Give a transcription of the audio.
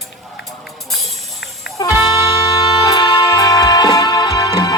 (no speech)